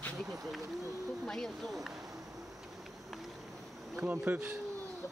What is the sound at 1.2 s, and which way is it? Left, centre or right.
Speech, centre.